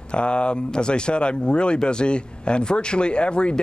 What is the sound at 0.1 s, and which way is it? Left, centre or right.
Speech, left.